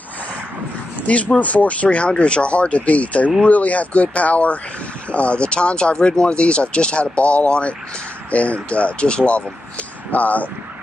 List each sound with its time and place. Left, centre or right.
1.0 s speech: left
10.1 s speech: left